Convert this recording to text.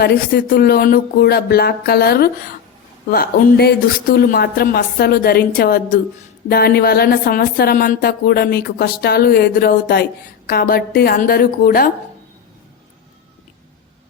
పరిస్థితుల్లోనూ కూడా black colour ఉండే దుస్తులు మాత్రం అస్సలు ధరించవద్దు. దాని వలన సంవత్సరం అంతా కూడా మీకు కష్టాలు ఎదురవుతాయి. కాబట్టి అందరూ కూడా.